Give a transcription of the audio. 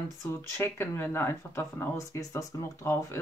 Zu checken, wenn du einfach davon ausgehst, dass genug drauf ist.